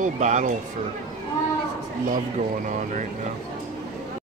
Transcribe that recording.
Little battle for love going on right now.